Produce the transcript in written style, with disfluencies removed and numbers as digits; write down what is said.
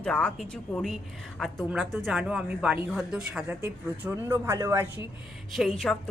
যা কিছু করি, আর তোমরা তো জানো আমি বাড়িঘরদোর সাজাতে প্রচণ্ড ভালোবাসি, সেই সব।